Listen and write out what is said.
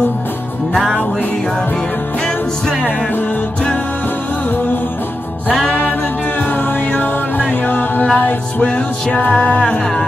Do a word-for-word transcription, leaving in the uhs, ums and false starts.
Now we are here in Xanadu. Xanadu, your neon lights will shine.